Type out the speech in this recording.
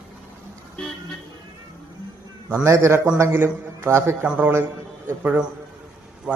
നന്നേ തിരക്കുണ്ടെങ്കിലും ട്രാഫിക് കൺട്രോളിൽ എപ്പോഴും.